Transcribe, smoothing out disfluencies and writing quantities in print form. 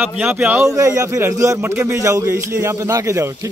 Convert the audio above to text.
आप यहाँ पे आओगे या फिर हरिद्वार मटके में ही जाओगे, इसलिए यहाँ पे नहा के जाओ, ठीक।